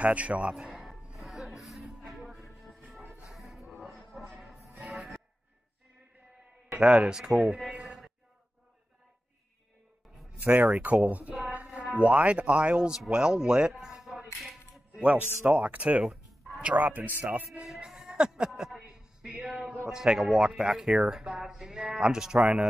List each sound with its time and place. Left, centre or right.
0.0 s music: right; by 5.2 s centre
6.8 s speech: centre
7.7 s a sound: centre
10.4 s speech: right
11.5 s a sound: right
11.9 s speech: right
13.1 s music: centre
15.0 s speech: right
16.0 s music: centre
16.7 s speech: right
17.9 s a sound: centre
19.9 s speech: centre